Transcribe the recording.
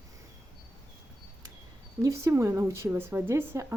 Не всему я научилась в Одессе.